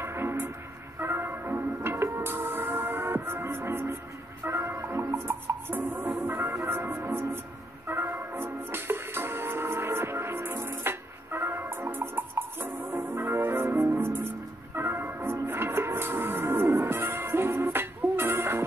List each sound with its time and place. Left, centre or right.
0.0 s train: right
0.9 s music: right